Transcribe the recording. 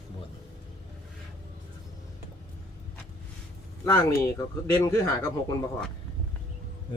บน ล่างนี่ก็เด่นคือ5กับ6มันบ่พอ